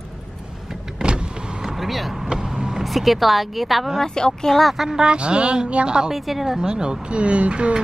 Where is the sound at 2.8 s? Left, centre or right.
Centre.